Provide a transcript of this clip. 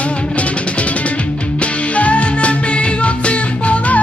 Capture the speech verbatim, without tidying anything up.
Enemigos sin poder.